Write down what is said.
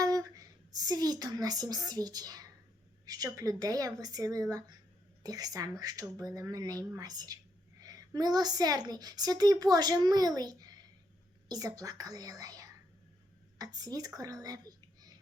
Цвітом на сім світі, щоб людей я веселила тих самих, що вбили мене й матір. Милосердний, святий Боже, милий. І заплакала Єлея. А цвіт королевий.